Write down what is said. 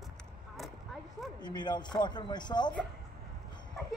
I just ordered You mean I was talking to myself?